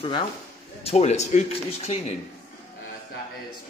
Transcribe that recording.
Throughout. Toilets, who's cleaning? That is.